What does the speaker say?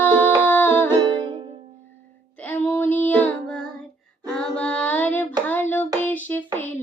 তেমনই আবার আবার ভালোবেসে।